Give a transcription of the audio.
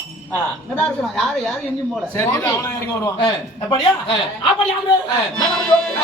இங்கதான் இருக்கணும். யாரும் யாரும் எங்கேயும் போல. சரி, அவனா இறங்கி வருவான். எப்படியா? அப்படியா?